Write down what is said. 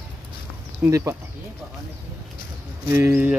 Hindi pa. Iya.